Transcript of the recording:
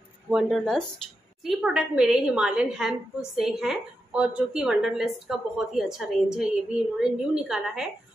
Wanderlust. 3 product मेरे Himalayan hemp से हैं और जो कि वंडरलस्ट का बहुत ही अच्छा रेंज है, ये भी इन्होंने न्यू निकाला है।